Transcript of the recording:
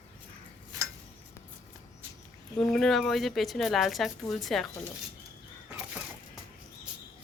গুনগুনের বাবা ওই যে পেছনে লাল শাক তুলছে এখনো।